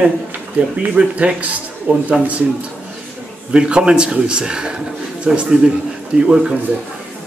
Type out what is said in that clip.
Der Bibeltext und dann sind Willkommensgrüße. So ist die Urkunde.